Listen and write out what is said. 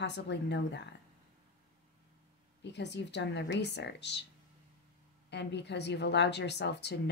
Possibly know that? Because you've done the research and because you've allowed yourself to